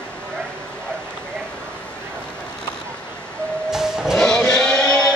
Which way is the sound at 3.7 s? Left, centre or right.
Centre.